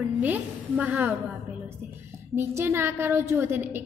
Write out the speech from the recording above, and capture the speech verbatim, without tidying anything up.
આપણને મહાવરો આપેલો છે. નીચેના આકારો જુઓ, તેને.